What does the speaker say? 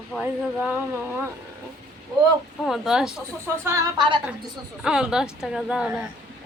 পয়সা দাও না মা। ও। আমার 10 আমার পা ব্যথা করছে। আমার 10 টাকা দাও না।